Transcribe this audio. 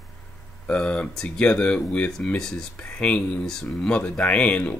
Together with Mrs. Payne's mother, Diane.